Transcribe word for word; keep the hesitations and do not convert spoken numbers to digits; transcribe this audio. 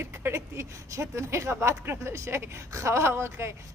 کړي دي، شیطانۍ غبات کړل شي، خوا وکړئ.